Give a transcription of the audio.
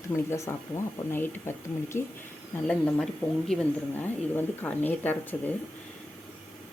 10 மணிக்கு தான் சாப்பிடுவோம். அப்போ நைட்டு 10 மணிக்கு நல்லா இந்த மாதிரி பொங்கி வந்துருங்க. இது வந்து நேற்று அரைச்சது.